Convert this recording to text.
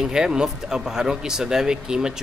है। मुफ्त उपहारों की सदैव एक कीमत।